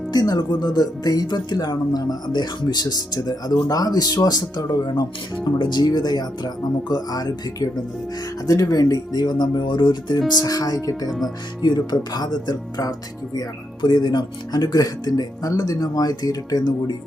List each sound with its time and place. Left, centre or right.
0.1 s speech: left
5.5 s speech: left
10.4 s speech: left
11.6 s speech: left